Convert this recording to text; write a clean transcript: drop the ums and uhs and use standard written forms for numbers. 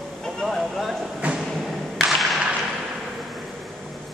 ร้อย ออกเลย